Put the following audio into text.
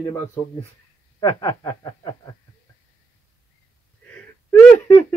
Nemasokisi.